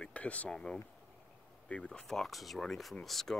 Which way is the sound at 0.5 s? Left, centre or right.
Centre.